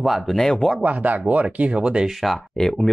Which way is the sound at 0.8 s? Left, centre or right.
Right.